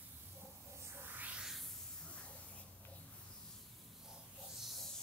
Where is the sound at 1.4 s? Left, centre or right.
Centre.